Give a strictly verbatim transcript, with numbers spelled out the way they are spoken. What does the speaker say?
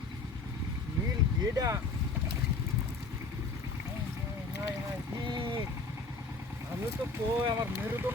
নীল গেডা। হায় হায় হায় রে। আমি তো কই আমার মেরুদণ্ড।